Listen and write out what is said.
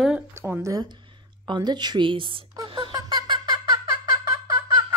On the trees.